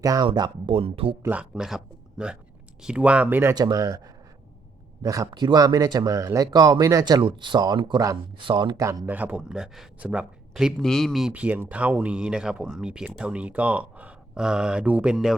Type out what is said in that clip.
9 ดับบนทุกหลักนะครับนะคิดว่าไม่น่าจะมานะครับคิดว่าไม่น่าจะมาและก็ไม่น่าจะหลุดซ้อนกันนะครับผมนะสำหรับคลิปนี้มีเพียงเท่านี้นะครับผมมีเพียงเท่านี้ก็ ดูเป็นแนว